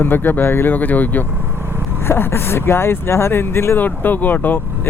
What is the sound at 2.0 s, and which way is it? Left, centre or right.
Speech, left.